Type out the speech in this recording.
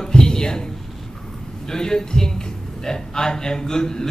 Opinion, do you think that I am good?